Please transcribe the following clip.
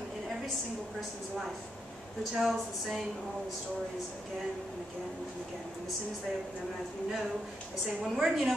In every single person's life who tells the same old stories again and again and again. And as soon as they open their mouth, you know, they say one word and you know.